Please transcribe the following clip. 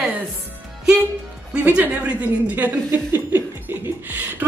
Yes. We've eaten everything in the end.